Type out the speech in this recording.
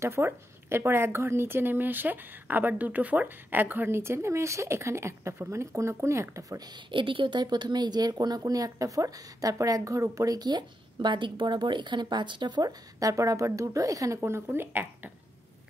Four, এরপর এক ঘর নিচে নেমে এসে আবার দুটো ফোর, এক ঘর নিচে নেমে এসে এখানে একটা ফোর, মানে কোনাকুনি একটা ফোর। এদিকেও তাই, প্রথমে এই যে এর কোনাকুনি একটা ফোর, তারপর এক ঘর উপরে গিয়ে বাদিক বরাবর এখানে 5টা ফোর, তারপর আবার দুটো, এখানে কোনাকুনি একটা।